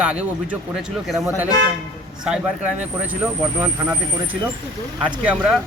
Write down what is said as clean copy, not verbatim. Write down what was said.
আগেও অভিযোগ করেছিল কেরামত আলী, সাইবার ক্রাইমে করেছিল, বর্ধমান থানাতে করেছিল। আজকে আমরা